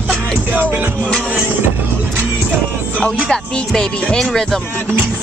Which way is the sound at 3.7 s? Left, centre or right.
Centre.